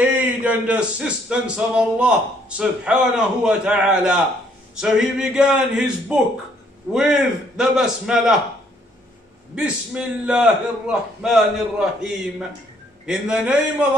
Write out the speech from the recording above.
Aid and assistance of Allah subhanahu wa ta'ala. So he began his book with the Basmalah. Bismillahir Rahmanir Rahim. In the name of